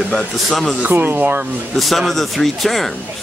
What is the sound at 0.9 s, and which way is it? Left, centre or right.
Speech, right.